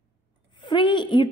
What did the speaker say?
Free.